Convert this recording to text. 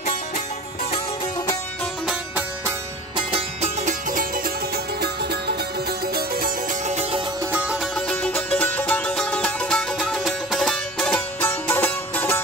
(no speech)